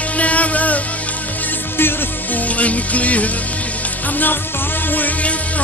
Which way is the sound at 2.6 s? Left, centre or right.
Left.